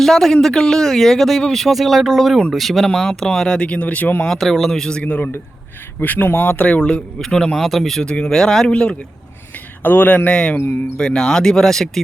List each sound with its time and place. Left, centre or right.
0.0 s speech: centre; by 4.1 s left
4.3 s speech: centre; by 5.3 s left
6.0 s speech: left; by 8.0 s centre
8.0 s speech: centre
9.8 s speech: left
10.2 s speech: centre